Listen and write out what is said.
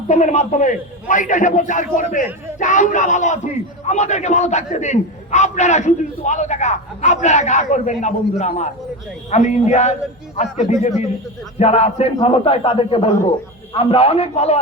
মাধ্যমের মাধ্যমে ওই দেশে প্রচার করবে যে আমরা ভালো আছি, আমাদেরকে ভালো থাকতে দিন, আপনারা শুধু শুধু ভালো থাকা, আপনারা ঘা করবেন না। বন্ধুরা আমার, আমি ইন্ডিয়ার আজকে বিজেপির যারা আছেন ক্ষমতায় তাদেরকে বলবো, আমরা অনেক ভালো।